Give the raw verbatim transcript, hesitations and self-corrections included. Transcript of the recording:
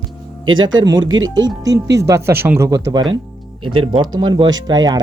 এ জাতের মুরগির এই তিন পিস বাচ্চা সংগ্রহ করতে পারেন। এদের বর্তমান বয়স প্রায় আড়াই।